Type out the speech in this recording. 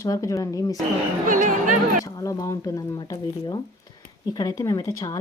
వరకు చూడండి, మిస్ కాకుండా. చాలా అంటే చాలా బాగుంటుంది అనమాట వీడియో. ఇక్కడైతే మేమైతే చాలా.